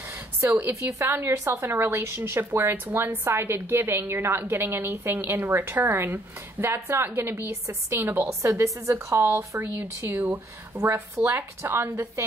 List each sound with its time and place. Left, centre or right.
0.4 s a woman's voice: right
8.3 s a woman's voice: right